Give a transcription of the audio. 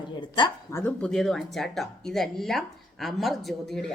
എടുത്ത അതും പുതിയത് വാങ്ങിച്ചാട്ടോ. ഇതെല്ലാം അമർ ജ്യോതിയുടെ.